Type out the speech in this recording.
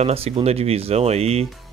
Na segunda divisão aí.